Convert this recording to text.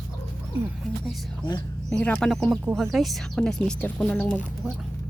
Guys. Nahirapan ako magkuha, guys. Ako na si mister ko na lang magkuha.